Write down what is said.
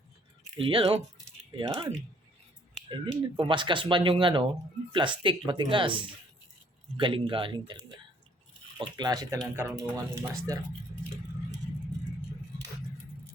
Iyan oh. Yan. Hindi, kumaskas man yung ano, plastic, matigas. Galing-galing talaga. Pagklase talagang karunungan mo, master.